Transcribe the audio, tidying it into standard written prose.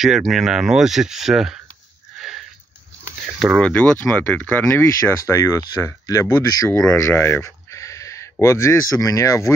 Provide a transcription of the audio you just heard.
Ущерб не наносится природе. Вот смотрите, корневище остается для будущих урожаев. Вот здесь у меня